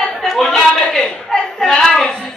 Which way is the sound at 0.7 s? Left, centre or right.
Centre.